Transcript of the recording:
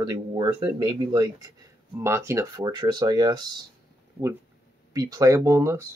Really worth it. Maybe like Machina Fortress, I guess, would be playable in this.